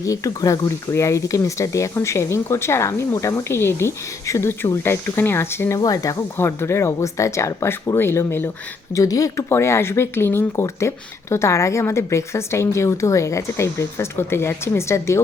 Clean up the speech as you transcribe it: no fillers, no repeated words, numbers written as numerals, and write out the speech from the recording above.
গিয়ে একটু ঘোরাঘুরি করি। আর এদিকে মিস্টার দে এখন শেভিং করছে, আর আমি মোটামুটি রেডি, শুধু চুলটা একটুখানি আঁচড়ে নেবো। আর দেখো ঘরদোরের অবস্থা, চারপাশ পুরো এলোমেলো। যদিও একটু পরে আসবে ক্লিনিং করতে, তো তার আগে আমাদের ব্রেকফাস্ট টাইম যেহেতু হয়ে গেছে তাই ব্রেকফাস্ট করতে যাচ্ছি। মিস্টার দেও।